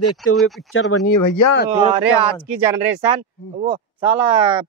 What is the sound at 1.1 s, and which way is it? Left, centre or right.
Speech, left.